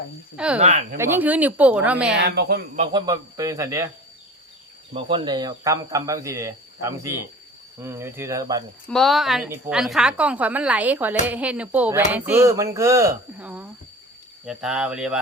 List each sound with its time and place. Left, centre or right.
0.3 s a woman's voice: centre
0.6 s speech: right
0.9 s a woman's voice: centre
2.1 s speech: right
2.8 s speech: centre
4.9 s speech: centre
8.9 s a woman's voice: centre